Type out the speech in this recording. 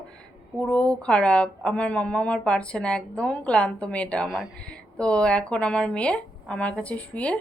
পুরো খারাপ। আমার মাম্মা আমার পারছে না, একদম ক্লান্ত মেয়েটা আমার। তো এখন আমার মেয়ে আমার কাছে শুয়ে।